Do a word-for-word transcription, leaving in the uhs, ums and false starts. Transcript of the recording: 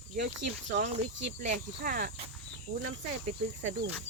เดี๋ยวคลิปสองหรือคลิปแรกสิพาอูน้ำใส่ไปตึกสะดุ้ง